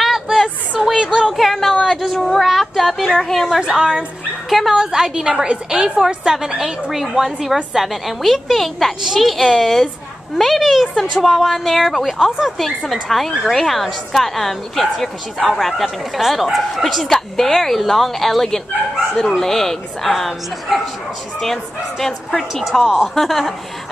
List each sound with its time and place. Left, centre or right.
0.0 s a sound: centre
2.1 s speech: centre
2.4 s a woman's voice: centre
3.6 s speech: right
4.5 s a woman's voice: centre
4.7 s a woman's voice: centre
12.3 s a woman's voice: centre
12.5 s a woman's voice: centre
16.2 s a woman's voice: centre
16.8 s a woman's voice: centre
22.6 s a woman's voice: centre
23.1 s a woman's voice: centre